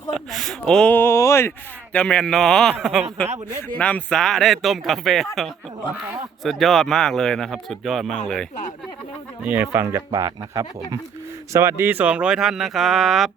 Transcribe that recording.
โอ้ย จะแม่นเนาะ น้ำสาได้ต้มกาแฟ สุดยอดมากเลยนะครับ สุดยอดมากเลย นี่ฟังจากปากนะครับผม สวัสดี 200 ท่านนะครับ